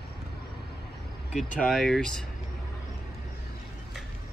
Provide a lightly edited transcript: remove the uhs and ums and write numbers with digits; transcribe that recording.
Good tires.